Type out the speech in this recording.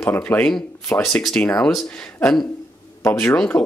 On a plane, fly 16 hours, and Bob's your uncle.